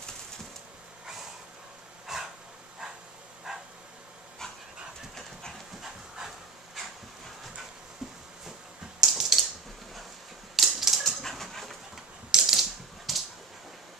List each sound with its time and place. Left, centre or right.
2.1 s dog: centre
3.5 s bow-wow: centre
5.8 s dog: centre
9.0 s mechanisms: centre
10.5 s dog: centre
12.3 s typing: centre
12.5 s typewriter: centre